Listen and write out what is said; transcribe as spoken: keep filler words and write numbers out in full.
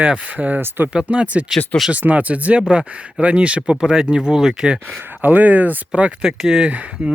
Ф сто п'ятнадцять чи сто шістнадцять Зебра, раніше попередні вулики. Але з практики.